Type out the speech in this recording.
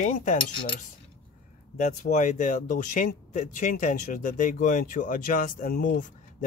Chain tensioners, that's why those chain tensioners that they're going to adjust and move the